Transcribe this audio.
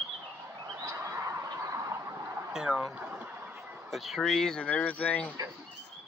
You know, the trees and everything.